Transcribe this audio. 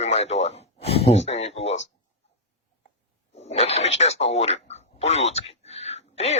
Маю давати? Об'ясни мені, будь ласка. Я тобі чесно говорю, по-людськи. Ти